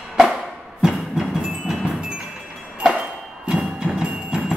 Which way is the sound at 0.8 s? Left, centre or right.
Centre.